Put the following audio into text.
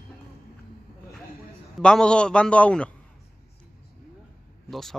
Vamos, van 2-1. 2 a